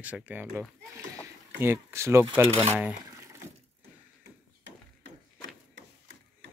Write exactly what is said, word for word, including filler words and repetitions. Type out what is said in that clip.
देख सकते हैं आप लोग, ये एक स्लोप कल बनाए।